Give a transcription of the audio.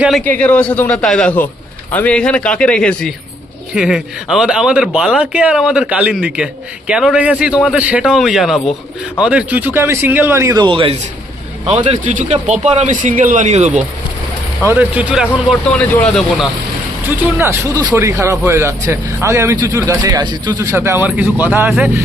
এখানে কে কে রয়েছে তোমরা তাই দেখো। আমি এখানে কাকে রেখেছি? আমাদের বালাকে আর আমাদের কালিন্দিকে। কেন রেখেছি তোমাদের সেটাও আমি জানাবো। আমাদের চুচুকে আমি সিঙ্গেল বানিয়ে দেবো গাইজ। আমাদের চুচুকে পপার আমি সিঙ্গেল বানিয়ে দেবো। আমাদের চুচুর এখন বর্তমানে জোড়া দেবো না। চুচুর না শুধু শরীর খারাপ হয়ে যাচ্ছে। আগে আমি চুচুর কাছেই আসি, চুচুর সাথে আমার কিছু কথা আছে।